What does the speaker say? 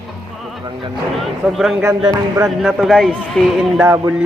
Sobrang ganda. Sobrang ganda ng brand na to guys, PNW.